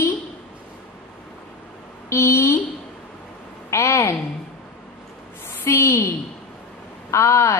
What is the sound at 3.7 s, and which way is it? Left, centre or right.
Speech, left.